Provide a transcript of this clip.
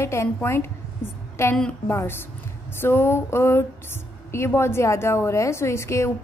10.10 bars. सो ये बहुत ज़्यादा हो रहा है। सो इसके।